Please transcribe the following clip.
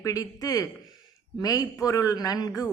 பிடித்து மெய்ப்பொருள் நன்கு.